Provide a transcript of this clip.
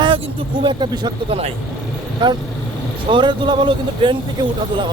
কিন্তু খুব একটা বিষাক্ততা নাই, কারণ শহরের ধুলাবালু কিন্তু ড্রেন থেকে উঠা ধুলাবালু।